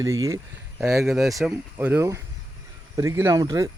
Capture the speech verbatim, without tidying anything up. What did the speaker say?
ഏകദേശം ഒരു ഒരു കിലോമീറ്റർ.